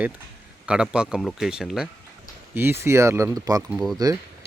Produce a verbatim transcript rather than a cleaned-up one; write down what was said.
கடப்பாக்கம் லொக்கேஷனில் ஈசிஆர்லேருந்து பார்க்கும்போது.